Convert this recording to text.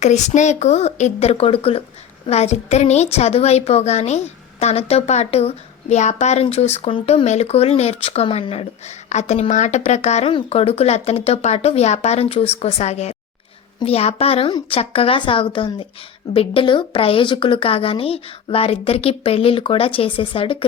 కృష్ణయ్యకు ఇద్దరు కొడుకులు. వారిద్దరిని చదువు అయిపోగానే తనతో పాటు వ్యాపారం చూసుకుంటూ మెలకువలు నేర్చుకోమన్నాడు. అతని మాట ప్రకారం కొడుకులు అతనితో పాటు వ్యాపారం చూసుకోసాగారు. వ్యాపారం చక్కగా సాగుతోంది. బిడ్డలు ప్రయోజకులు కాగానే వారిద్దరికీ పెళ్ళిళ్ళు కూడా చేసేశాడు.